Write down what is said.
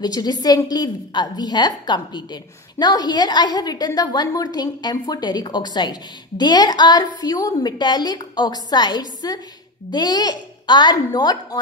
Which recently we have completed. Now here I have written the one more thing, amphoteric oxide. There are few metallic oxides, they are not